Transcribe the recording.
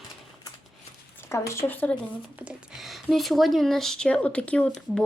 Цікаво, що всередині попадеться. Ну і сьогодні у нас ще отакі от.